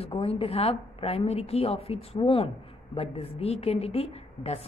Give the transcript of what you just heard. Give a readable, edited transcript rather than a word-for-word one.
Going to have primary key of its own, but this weak entity does.